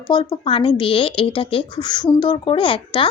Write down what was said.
অল্প অল্প পানি দিয়ে এইটাকে খুব সুন্দর করে একটা